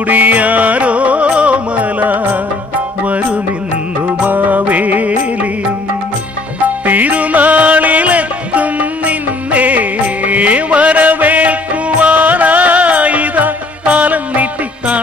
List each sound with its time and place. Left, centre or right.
0.0 s music: right
4.2 s music: right
6.9 s music: right